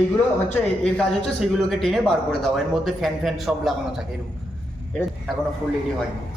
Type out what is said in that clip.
এইগুলো হচ্ছে এর কাজ হচ্ছে সেগুলোকে টেনে বার করে দেওয়া। এর মধ্যে ফ্যান ফ্যান সব লাগানো থাকে এরকম। এটা এখনো ফুল রেডি হয়নি।